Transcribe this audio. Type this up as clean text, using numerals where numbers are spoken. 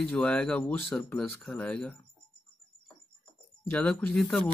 जो आएगा वो सरप्लस कहलाएगा। ज़्यादा कुछ नहीं था।